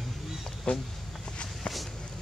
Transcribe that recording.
ធំ។